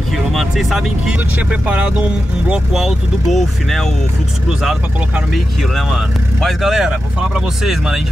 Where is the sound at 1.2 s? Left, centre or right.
Right.